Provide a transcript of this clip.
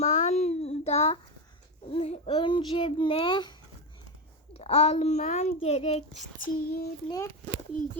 Önce ne alman gerektiğini.